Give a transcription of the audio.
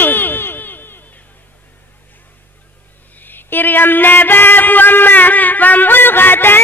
إريم نباب وما وم.